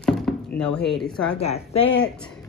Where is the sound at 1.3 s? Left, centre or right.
Left.